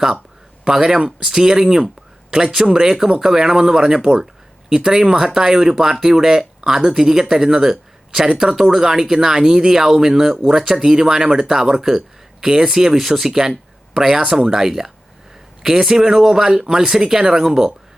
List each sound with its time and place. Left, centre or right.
0.6 s speech: centre
2.9 s speech: centre